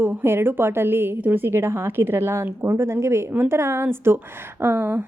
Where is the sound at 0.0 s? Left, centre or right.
Right.